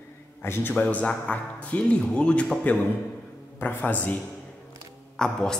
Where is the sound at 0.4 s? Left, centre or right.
Left.